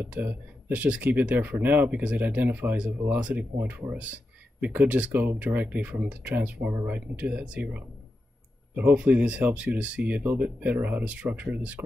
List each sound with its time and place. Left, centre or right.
0.0 s speech: right
1.9 s speech: right
3.5 s speech: right
8.7 s speech: right
9.0 s speech: right